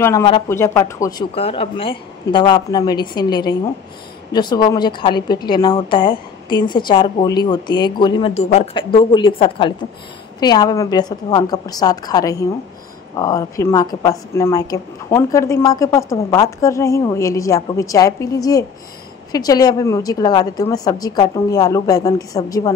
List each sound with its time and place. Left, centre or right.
0.0 s a woman's voice: centre
1.3 s a woman's voice: left